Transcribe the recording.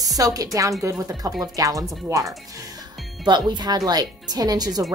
Soak it down good with a couple of gallons of water. But we've had like 10 inches of